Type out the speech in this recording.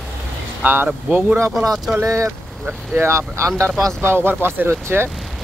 আর বগুড়া বলা চলে আন্ডারপাস বা ওভারপাসের হচ্ছে।